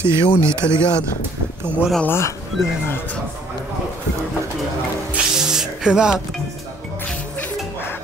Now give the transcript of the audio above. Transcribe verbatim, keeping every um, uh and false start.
Se reunir, tá ligado? Então bora lá. Cadê o Renato? Renato!